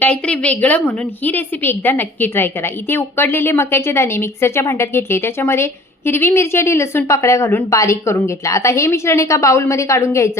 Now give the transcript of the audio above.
काहीतरी वेगळं म्हणून ही रेसिपी एकदा नक्की ट्राय करा. इथे उकडलेले मक्याचे दाणे मिक्सरच्या भांड्यात घेतले, त्याच्यामध्ये हिरवी मिरची आणि लसूण पाकळ्या घालून बारीक करून घेतला. आता हे मिश्रण एका बाउलमध्ये काढून घ्यायचं.